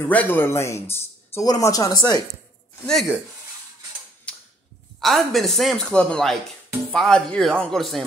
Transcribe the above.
Regular lanes. So what am I trying to say? Nigga, I've been to Sam's Club in like 5 years. I don't go to Sam's.